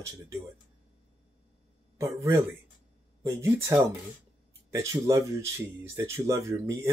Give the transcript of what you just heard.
You to do it. But really, when you tell me that you love your cheese, that you love your meat,